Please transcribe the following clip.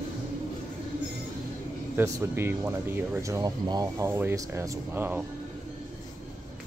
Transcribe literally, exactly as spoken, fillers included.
This would be one of the original mall hallways as well.